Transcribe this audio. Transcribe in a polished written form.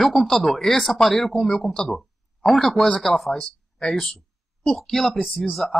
Meu computador, esse aparelho com o meu computador. A única coisa que ela faz é isso. Por que ela precisa